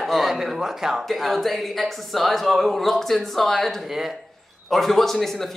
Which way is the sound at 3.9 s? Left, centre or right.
Centre.